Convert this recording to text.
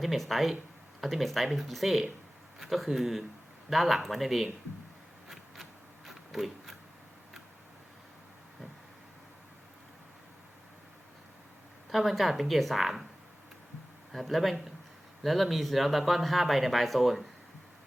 Ultimate Strike Ultimate Strike เป็นกีเซ่ ก็คือด้านหลังมันนั่นเอง อุ้ย ถ้า vanguard เป็นเกรด3ครับแล้วเรามี Seraph Dragon 5ใบใน bind zone.